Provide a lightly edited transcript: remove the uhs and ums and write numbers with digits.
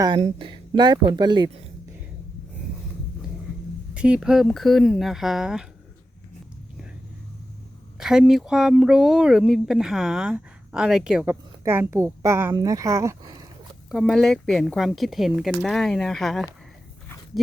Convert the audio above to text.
การได้ผลผลิต ที่เพิ่มขึ้นนะคะ ใครมีความรู้หรือมีปัญหาอะไรเกี่ยวกับการปลูกปาล์มนะคะ ก็มาแลกเปลี่ยนความคิดเห็นกันได้นะคะ